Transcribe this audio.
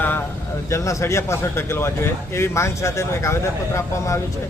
જેલના સળિયા પાછળ ધકેલવા જોઈએ એવી માંગ સાથેનું એક આવેદનપત્ર આપવામાં આવ્યું છે.